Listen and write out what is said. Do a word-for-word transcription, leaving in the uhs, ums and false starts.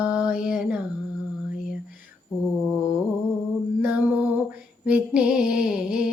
ഓം നമോ വിഘ്നേ.